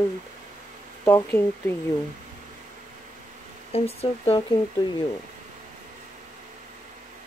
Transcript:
Talking to you. I'm still talking to you.